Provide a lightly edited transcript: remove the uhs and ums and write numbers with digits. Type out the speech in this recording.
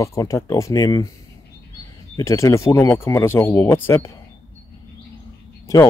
Kontakt aufnehmen. Mit der Telefonnummer kann man das auch über WhatsApp. Tja,